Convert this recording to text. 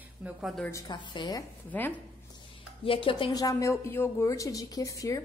O meu coador de café, tá vendo? E aqui eu tenho já meu iogurte de kefir.